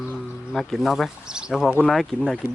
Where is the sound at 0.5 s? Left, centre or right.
Centre.